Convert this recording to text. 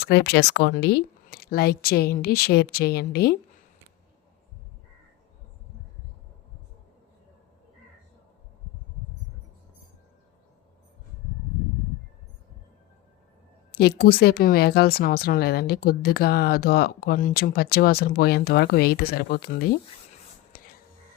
Subscribe చేసుకోండి, like చేయండి, share చేయండి. ఎక్కువసేపు వేగాల్సిన అవసరం లేదండి. కొద్దిగా కొంచెం పచ్చివాసన పోయేంత వరకు వేగితే సరిపోతుంది.